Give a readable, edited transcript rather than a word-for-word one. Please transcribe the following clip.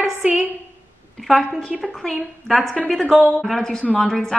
To see if I can keep it clean. That's gonna be the goal. I gotta do some laundry this